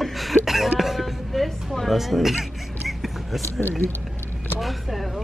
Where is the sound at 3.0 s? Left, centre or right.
Centre.